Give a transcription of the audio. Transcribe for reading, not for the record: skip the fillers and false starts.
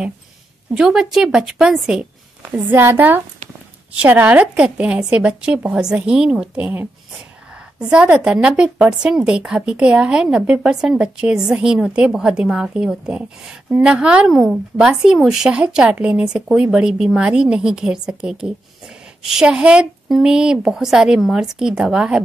जो बच्चे बचपन से ज़्यादा शरारत करते हैं, ऐसे बच्चे बहुत ज़हीन होते हैं। ज़्यादातर 90% देखा भी गया है, 90% बच्चे ज़हीन होते हैं, बहुत दिमागी होते हैं। नहार मुँह, बासी मुँह शहद चाट लेने से कोई बड़ी बीमारी नहीं घेर सकेगी। शहद में बहुत सारे मर्ज़ की दवा है।